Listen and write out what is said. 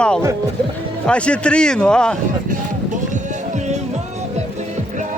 Осетрину, а?